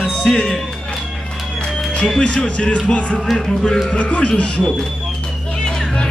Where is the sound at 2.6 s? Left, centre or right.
Left.